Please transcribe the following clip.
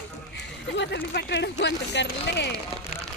वो तो पटड़ बंद कर ले।